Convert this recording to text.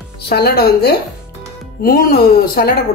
சல்லடை வந்து 3 சல்லடை.